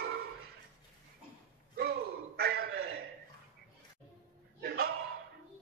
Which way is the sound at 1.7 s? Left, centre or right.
Right.